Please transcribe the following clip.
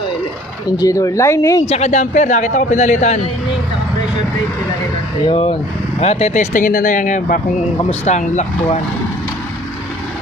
Engine oil. Lining, tsaka damper. Nakita ko pinalitan. Lining, saka pressure plate, pinalitan. Ayun. Ah, tetestingin na na yan ngayon ba kung kamusta ang lakbuhan.